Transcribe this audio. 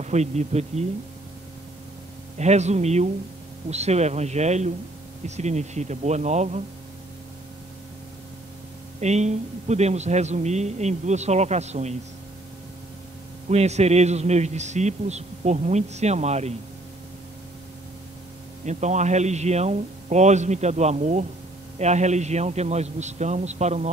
Foi dito aqui, resumiu o seu evangelho, que significa Boa Nova, podemos resumir em duas colocações. Conhecereis os meus discípulos por muito se amarem. Então, a religião cósmica do amor é a religião que nós buscamos para o nosso.